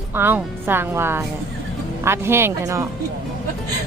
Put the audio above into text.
เอาสร้างว่าเนี่ย อัดแห้งแท้เนาะ